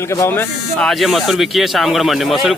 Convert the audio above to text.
के भाव में आज ये मसूर बिकी है शामगढ़ मंडी। मसूर।